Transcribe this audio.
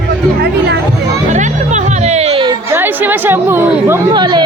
Har Mahadev, Joy Shiva Shambhu, bomb Bhole.